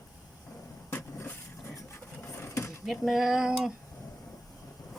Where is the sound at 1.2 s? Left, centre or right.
Left.